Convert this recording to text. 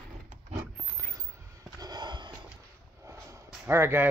All right, guys.